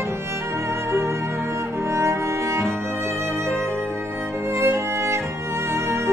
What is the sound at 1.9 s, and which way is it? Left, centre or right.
Music, right.